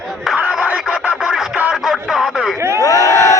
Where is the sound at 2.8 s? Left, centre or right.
Left.